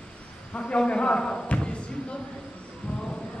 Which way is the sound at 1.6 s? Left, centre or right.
Left.